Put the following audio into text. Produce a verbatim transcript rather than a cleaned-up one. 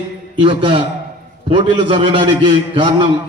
ఈ యొక్క పోటీలు జరగడానికి కారణం.